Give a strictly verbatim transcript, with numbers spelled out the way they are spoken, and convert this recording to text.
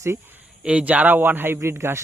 এই যারা one hybrid ঘাস।